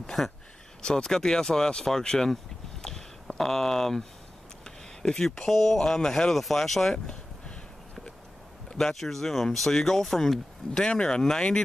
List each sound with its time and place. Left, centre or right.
0.8 s speech: centre
3.3 s speech: centre
8.7 s speech: centre